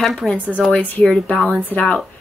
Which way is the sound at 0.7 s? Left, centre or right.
Left.